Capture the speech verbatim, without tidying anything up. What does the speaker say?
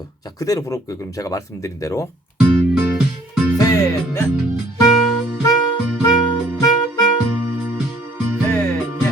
자, 그대로 불어볼게요. 그럼 제가 말씀드린 대로 셋, 넷, 셋, 넷.